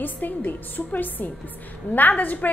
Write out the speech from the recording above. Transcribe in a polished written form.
estender. Super simples. Nada de